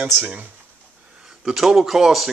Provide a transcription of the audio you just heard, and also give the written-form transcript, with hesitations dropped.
The total cost,